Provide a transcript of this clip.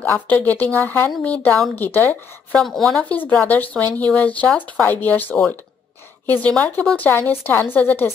After getting a hand-me-down guitar from one of his brothers when he was just 5 years old. His remarkable journey stands as a